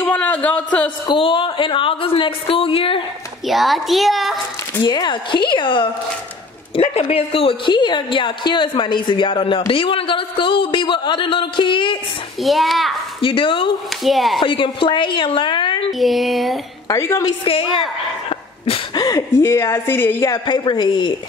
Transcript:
You want to go to school in August next school year? Yeah, yeah. Yeah, Kia. You're not going to be in school with Kia. You all, Kia is my niece if you all don't know. Do you want to go to school, be with other little kids? Yeah. You do? Yeah. So you can play and learn? Yeah. Are you going to be scared? Yeah, I see that. You got a paper head.